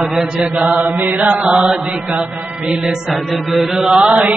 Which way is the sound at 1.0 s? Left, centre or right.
Right.